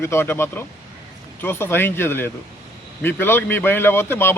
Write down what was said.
అంటే మాత్రం చూస్తా సహించేది లేదు. మీ పిల్లలకి మీ భయం లేకపోతే మా.